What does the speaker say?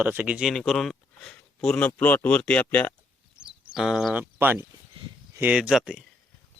की जेणेकरून पूर्ण प्लॉटवरती आपल्या पाणी हे जाते.